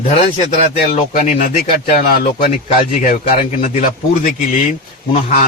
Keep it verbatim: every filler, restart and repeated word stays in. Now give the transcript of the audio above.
धरण क्षेत्रातील लोकांनी, नदीकाठच्या लोकांनी काळजी घ्यावी, कारण की नदीला पूर देखील येईल. म्हणून हा.